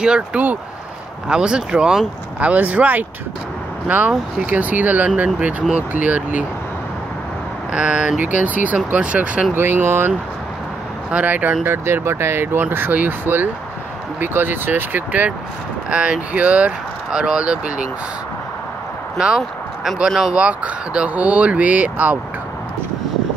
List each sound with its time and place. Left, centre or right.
0.0 s speech: centre
7.7 s speech: centre
9.5 s speech: right
11.6 s speech: right; by 17.8 s centre
19.8 s speech: centre
20.3 s speech: centre